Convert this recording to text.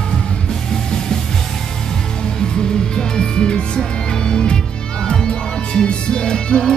Every breath you take, I watch you slip.